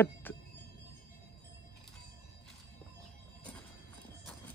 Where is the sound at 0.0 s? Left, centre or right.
Centre.